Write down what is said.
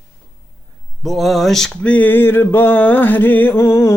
Bu aşk bir bahri.